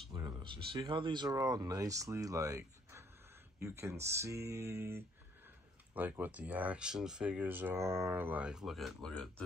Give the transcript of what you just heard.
Look at this. You see how these are all nicely, like, you can see, like, what the action figures are. Like, look at.